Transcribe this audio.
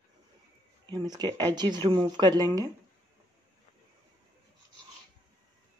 हम इसके edges remove कर लेंगे।